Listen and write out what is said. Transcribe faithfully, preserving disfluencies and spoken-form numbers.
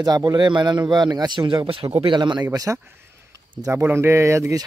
Jabolre mainanoba ning·achi jongjagipa salgope gala man·aigipasa. Jabolangde ia digi.